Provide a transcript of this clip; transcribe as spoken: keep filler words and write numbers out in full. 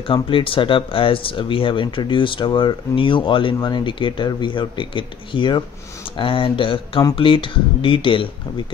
Complete setup, as we have introduced our new all-in-one indicator, we have take it here, and uh, complete detail we